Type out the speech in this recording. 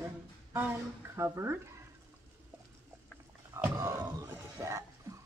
Uncovered. Oh, look at that.